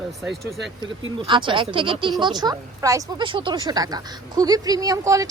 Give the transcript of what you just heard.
সাইজটা হচ্ছে 1 থেকে 3 বছর। আচ্ছা, 1 থেকে 3 বছর, প্রাইস পড়বে 1700 টাকা। খুবই প্রিমিয়াম কোয়ালিটি।